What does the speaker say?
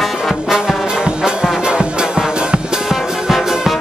(no speech)